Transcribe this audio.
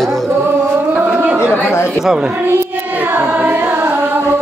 सामने।